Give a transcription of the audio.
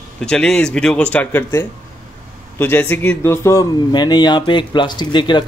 तो चलिए इस वीडियो को स्टार्ट करते हैं। तो जैसे कि दोस्तों मैंने यहाँ पे एक प्लास्टिक दे के रखा।